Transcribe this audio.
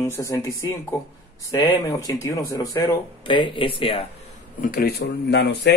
Un 65 CM8100 PSA, un televisor NanoCell.